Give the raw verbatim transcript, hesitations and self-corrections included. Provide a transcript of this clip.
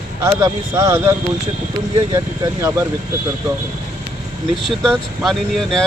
आज आम्ही सहा हजार दोनशे कुटुंबीय या ठिकाणी आभार व्यक्त करतो आहोत. निश्चितच माननीय न्याय.